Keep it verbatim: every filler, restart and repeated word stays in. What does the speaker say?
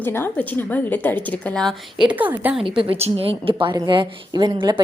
கொஞ்ச நாள் வச்சு நம்ம இழுத்து அடிச்சிருக்கலாம், எதுக்காக தான் அனுப்பி வச்சிங்க? இங்கே பாருங்க, இவனுங்களை.